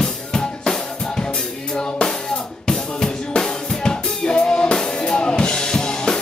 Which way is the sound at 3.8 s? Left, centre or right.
Left.